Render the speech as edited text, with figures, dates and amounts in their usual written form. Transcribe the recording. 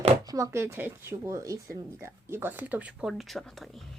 고맙게 잘 키우고 있습니다. 이거 쓸데없이 버릴 줄 알았더니.